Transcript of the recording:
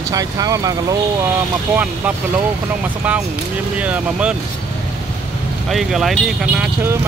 ឆៃថា1គីឡូ1000 10គីឡូក្នុងមួយស្បោងមាន10000ហើយកន្លែងនេះខាណាឈើ។